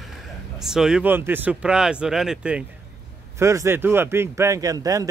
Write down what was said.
So you won't be surprised or anything. First they do a big bang and then